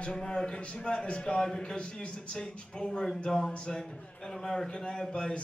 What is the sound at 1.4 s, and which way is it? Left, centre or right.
A man's voice, left.